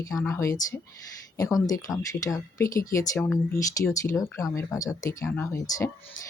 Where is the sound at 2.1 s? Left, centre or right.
Centre.